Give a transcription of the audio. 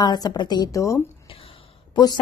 Seperti itu.